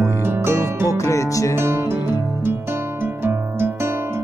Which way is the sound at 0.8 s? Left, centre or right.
Left.